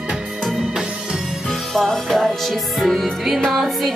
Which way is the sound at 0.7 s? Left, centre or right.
Centre.